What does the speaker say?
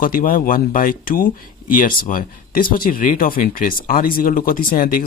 कति भयो? 1/2 इयर्स भयो। त्यसपछि rate of interest R is equal to कति छ यहाँ?